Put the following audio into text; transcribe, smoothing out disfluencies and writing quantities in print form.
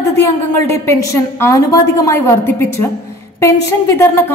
പദ്ധതി അംഗങ്ങളുടെ പെൻഷൻ ആനുപാതികമായി വർദ്ധിപ്പിച്ച് പെൻഷൻ വിതരണ.